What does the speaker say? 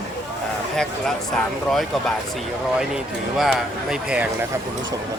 แพ็คละ 300 กว่าบาท 400 นี่ถือว่าไม่แพงนะครับคุณผู้ชมครับ